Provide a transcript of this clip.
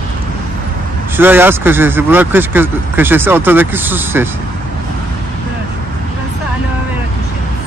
Şurada yaz köşesi, burada kış köşesi, ortadaki su şişesi. Dur. Burası aloe vera köşesi.